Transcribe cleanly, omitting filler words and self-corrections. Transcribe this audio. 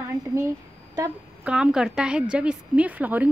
Plant में तब काम करता है जब इसमें फ्लावरिंग।